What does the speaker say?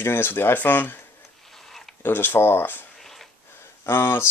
You're doing this with the iPhone, it'll just fall off. Let's